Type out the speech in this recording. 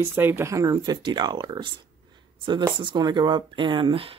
We saved $150. So this is going to go up in